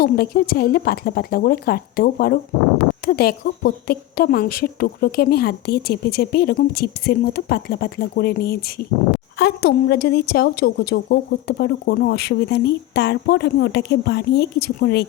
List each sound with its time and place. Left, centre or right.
0.0 s a woman's voice: left